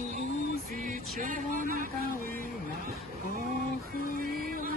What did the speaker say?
Лузі червона калина похилилася.